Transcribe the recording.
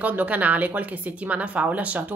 Secondo canale, qualche settimana fa ho lasciato